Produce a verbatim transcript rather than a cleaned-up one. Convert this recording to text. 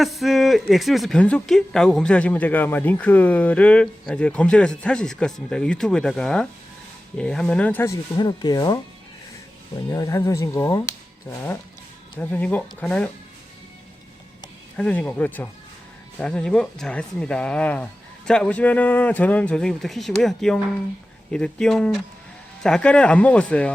엑스맥스 변속기라고 검색하시면 제가 아마 링크를 이제 검색해서 살 수 있을 것 같습니다. 이거 유튜브에다가 예, 하면은 살 수 있게끔 해놓을게요. 잠깐만요. 한손 신공. 자, 한손 신공 가나요? 한손 신공, 그렇죠. 자, 한손 신공. 자, 했습니다. 자, 보시면은 전원 조종기부터 켜시고요. 띠용, 얘도 띠용. 자, 아까는 안 먹었어요.